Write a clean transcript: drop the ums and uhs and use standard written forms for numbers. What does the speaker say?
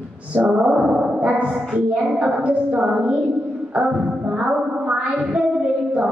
So that's the end of the story about my favorite dog.